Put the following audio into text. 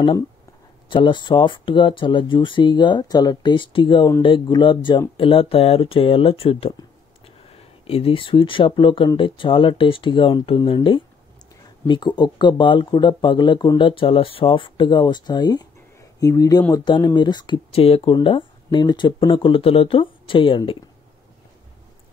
మనం చాలా సాఫ్ట్గా, చాలా జ్యూసీగా, చాలా టేస్టీగా ఉండే గులాబ్ జామ్ ఎలా తయారు చేయాలో చూద్దాం. ఇది స్వీట్ షాప్లో కంటే చాలా టేస్టీగా ఉంటుందండి. మీకు ఒక్క బాల్ కూడా పగలకుండా చాలా సాఫ్ట్గా వస్తాయి. ఈ వీడియో మొత్తాన్ని మీరు స్కిప్ చేయకుండా నేను చెప్పిన కొలతలతో చేయండి.